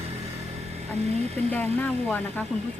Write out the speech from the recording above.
อันนี้เป็นแดงหน้าวัวนะคะ คุณผู้ช